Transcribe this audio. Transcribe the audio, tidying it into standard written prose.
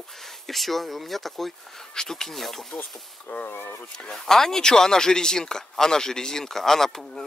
И все, у меня такой штуки нету. А доступ к ручке? А ничего, она же резинка. Она же резинка. Она.